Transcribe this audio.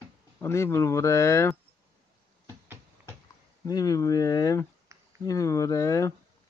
Ani vur vur em. Ni vur em. Ni vur vur em.